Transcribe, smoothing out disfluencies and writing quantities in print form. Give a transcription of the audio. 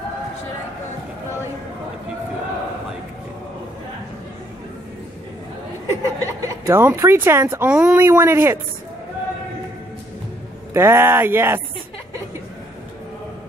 Should I go? If you feel like it. Don't pretense, only when it hits. There, yes.